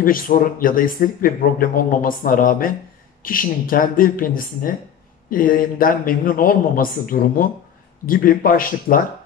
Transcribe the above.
Bir sorun ya da estetik bir problem olmamasına rağmen kişinin kendi penisinden memnun olmaması durumu gibi başlıklar.